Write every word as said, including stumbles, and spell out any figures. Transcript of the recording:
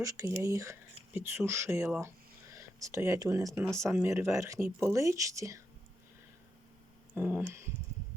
Трошки я їх підсушила. Стоять вони на самій верхній поличці. О.